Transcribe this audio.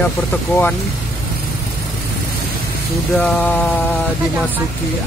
Pertokoan sudah dimasuki.